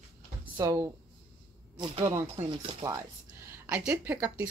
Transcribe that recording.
So we're good on cleaning supplies. I did pick up these.